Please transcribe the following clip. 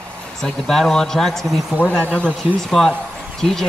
It's like the battle on track is going to be for that number 2 spot. TJ